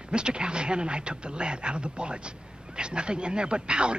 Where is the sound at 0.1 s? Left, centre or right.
Right.